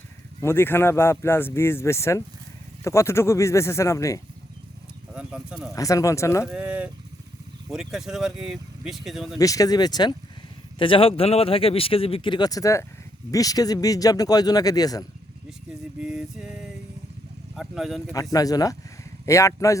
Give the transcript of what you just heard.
মুদিখানা বা প্লাস বীজ বেচছেন, তো কতটুকু বীজ বেচেছেন আপনি? হাসান 55। হাসান 55। পরীক্ষা স্বরূপ আর কি 20 কেজি মতন। 20 কেজি বেচছেন। তো যাই হোক, ধন্যবাদ ভাইকে, 20 কেজি বিক্রি করছে। তা 20 কেজি বীজ যে আপনি কয়জনাকে দিয়েছেন? 20 কেজি বীজ এই 8-9 জনকে। 8-9 জনা। এই 8-9।